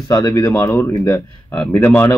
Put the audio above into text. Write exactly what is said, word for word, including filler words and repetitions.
சதவீதமானோர் இந்த மிதமான.